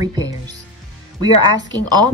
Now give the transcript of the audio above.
Repairs. We are asking all